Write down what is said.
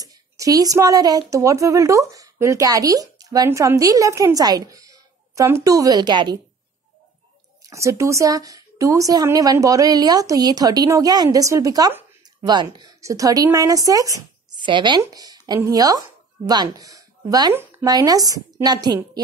3 smaller है, तो what we will do, will carry 1 from the left hand side, from 2 will carry. So 2 से हमने 1 borrow ले लिया, तो ये 13 हो गया and this will become 1. So 13 minus 6, 7, and here 1. 1 minus nothing.